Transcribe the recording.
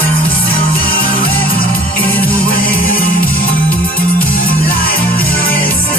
Still do it in a way like there is.